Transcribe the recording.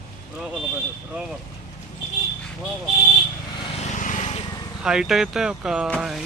height అయితే ఒక